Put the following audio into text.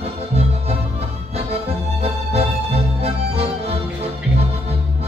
(no speech)